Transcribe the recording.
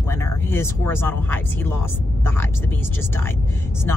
Winter, his horizontal hives, he lost the hives. The bees just died. It's not